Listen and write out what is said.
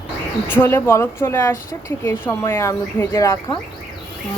ঝোলে বলক চলে আসছে, ঠিক এই সময়ে আমি ভেজে রাখা।